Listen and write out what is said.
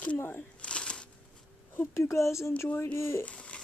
Pokemon. Hope you guys enjoyed it.